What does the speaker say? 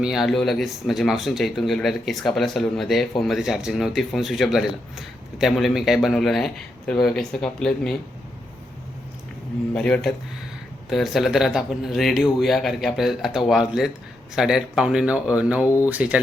मी आलो लगेच, म्हणजे मावशींच्या इथून गेलो डायरेक्ट केस कापायला सलूनमध्ये. फोनमध्ये चार्जिंग नव्हती, phone switch off झालेला, तर त्यामुळे मी काही बनवलं नाही. तर बघा, केस कापलेत मी, भारी वाटतात. तर चला तर आता आपण रेडी होऊया, कारण की आपल्याला आता वाजलेत 8:30, 8:45, 9:46.